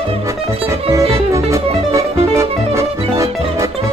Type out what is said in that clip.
(no speech)